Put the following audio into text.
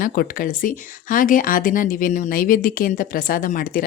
ಕೊಟ್ಟು ಕಳಿಸಿ. ಹಾಗೆ ಆ ದಿನ ನೀವೇನು ನೈವೇದ್ಯಕ್ಕೆ ಅಂತ ಪ್ರಸಾದ ಮಾಡ್ತೀರಾ.